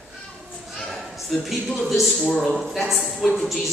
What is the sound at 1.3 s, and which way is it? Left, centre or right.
A woman's voice, centre.